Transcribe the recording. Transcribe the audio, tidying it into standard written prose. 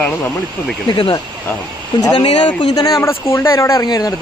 നമ്മളിപ്പോ നിൽക്കുന്നത്. കുഞ്ചിത്തണ്ണി നമ്മുടെ സ്കൂളിന്റെ അതിലൂടെ ഇറങ്ങി വരുന്നിടത്ത്.